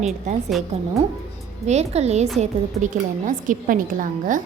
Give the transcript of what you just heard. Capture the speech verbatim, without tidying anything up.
பண்ணிட்டு தான் சேர்க்கணும். வேர்க்கடலையே சேர்த்தது பிடிக்கலைன்னா ஸ்கிப் பண்ணிக்கலாங்க.